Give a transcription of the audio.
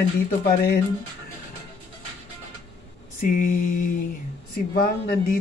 Nandito pa rin. Si Bang nandito.